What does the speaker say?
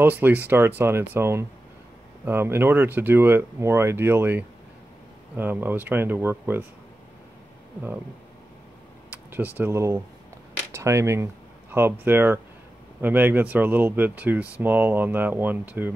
Mostly starts on its own. In order to do it more ideally, I was trying to work with just a little timing hub there. My magnets are a little bit too small on that one to